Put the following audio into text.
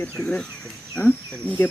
இருக்குது. இங்கே.